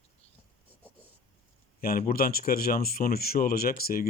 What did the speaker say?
Yani buradan çıkaracağımız sonuç şu olacak sevgili.